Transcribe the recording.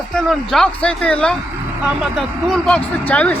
ಒಂದು ಜಾಕ್ ಸಹಿತ ಇಲ್ಲ. ಮತ್ತು ಟೂಲ್ ಬಾಕ್ಸ್ ಚಾವಿ.